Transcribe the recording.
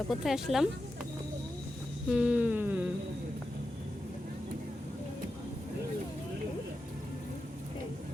কোথায় আসলাম? হুম।